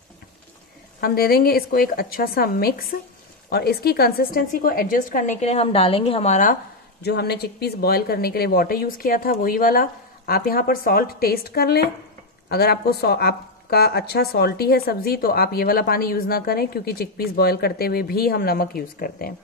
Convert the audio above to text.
हम दे देंगे इसको एक अच्छा सा मिक्स और इसकी कंसिस्टेंसी को एडजस्ट करने के लिए हम डालेंगे हमारा जो हमने चिकपीस बॉईल करने के लिए वाटर यूज किया था वही वाला। आप यहाँ पर सॉल्ट टेस्ट कर लें, अगर आपका अच्छा सॉल्टी है सब्जी तो आप ये वाला पानी यूज ना करें, क्योंकि चिकपीस बॉईल करते हुए भी हम नमक यूज करते हैं।